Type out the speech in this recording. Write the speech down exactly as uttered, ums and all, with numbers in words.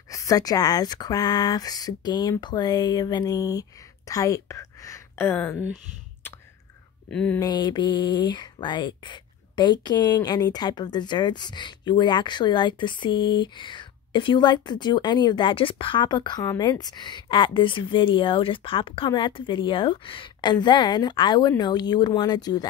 Such as crafts, gameplay of any type, um, maybe like baking, any type of desserts you would actually like to see. If you like to do any of that, just pop a comment at this video. Just pop a comment at the video, and then I would know you would wanna do that.